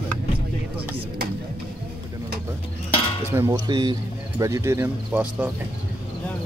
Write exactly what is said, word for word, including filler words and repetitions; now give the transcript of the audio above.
Dinner होता है। इसमें mostly vegetarian, pasta.